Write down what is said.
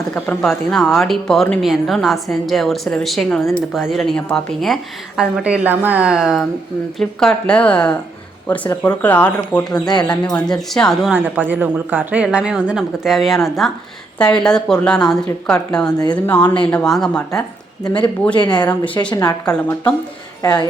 அதுக்கப்புறம் பார்த்திங்கன்னா ஆடி பௌர்ணமி அன்றும் நான் செஞ்ச ஒரு சில விஷயங்கள் வந்து இந்த பதிவில் நீங்கள் பார்ப்பீங்க. அது மட்டும் இல்லாமல் ஃப்ளிப்கார்ட்டில் ஒரு சில பொருட்கள் ஆர்டர் போட்டிருந்தேன், எல்லாமே வந்துருச்சு. அதுவும் நான் இந்த பதிவில் உங்களுக்கு காட்டுறேன். எல்லாமே வந்து நமக்கு தேவையானது தான். தேவையில்லாத பொருளாக நான் வந்து ஃப்ளிப்கார்ட்டில் வந்து எதுவுமே ஆன்லைனில் வாங்க மாட்டேன். இந்தமாரி பூஜை நேரம், விசேஷ நாட்களில் மட்டும்.